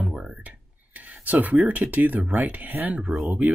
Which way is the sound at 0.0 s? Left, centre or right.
Centre.